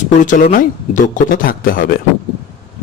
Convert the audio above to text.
পরিচালনায় দক্ষতা থাকতে হবে।